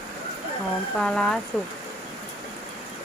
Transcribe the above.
หอมปลาร้าสุก